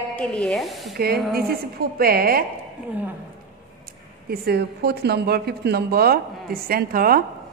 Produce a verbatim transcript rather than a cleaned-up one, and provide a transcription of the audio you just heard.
के लिए। Okay, this is for back. This uh, fourth number, fifth number, this center.